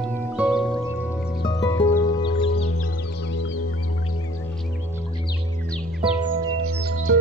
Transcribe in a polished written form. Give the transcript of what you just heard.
(no speech)